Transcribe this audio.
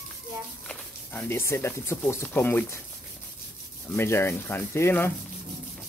Yeah. And they said that it's supposed to come with a measuring container.